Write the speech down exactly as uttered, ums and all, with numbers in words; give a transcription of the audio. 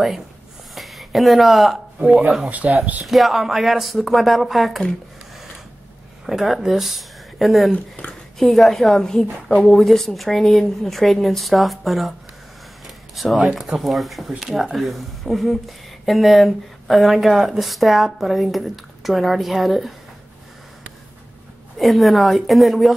And then uh, Oh, you got more steps. Yeah, um, I got a look at my battle pack, and I got this, and then he got um he uh, well we did some training and trading and stuff, but uh, so like You got a couple ARC Troopers, two yeah. or three of them. Mm-hmm. And then and then I got the stab, but I didn't get the joint. I already had it. And then uh and then we also.